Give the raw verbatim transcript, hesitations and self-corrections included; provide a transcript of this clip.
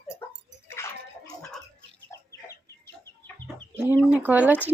ఎన్ని కోళ్ళు వచ్చినాయి.